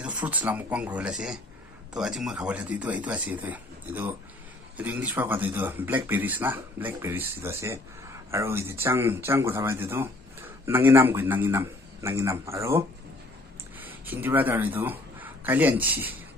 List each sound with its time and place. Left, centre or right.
0.0 s speech: centre